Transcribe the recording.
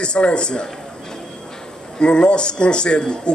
Excelência, no nosso concelho, o